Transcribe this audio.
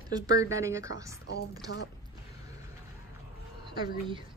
There's bird netting across all of the top. Every